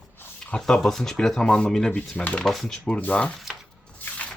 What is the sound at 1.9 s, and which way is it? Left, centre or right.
Speech, left.